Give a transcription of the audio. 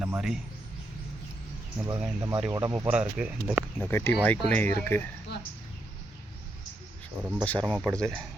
இந்த மாதிரி இந்த பாருங்க, இந்த மாதிரி உடம்பு பூரா இருக்குது. இந்த கட்டி வாய்க்குள்ளேயும் இருக்குது. ஸோ ரொம்ப சிரமப்படுது.